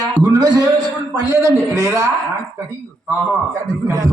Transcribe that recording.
గుండె మీద చేసుకుని పని లేదండి. లేదా? ఆహా.